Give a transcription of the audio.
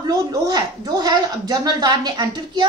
लो है जो है, अब जनरल डायर ने एंटर किया।